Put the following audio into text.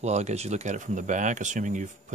Plug as you look at it from the back, assuming you've put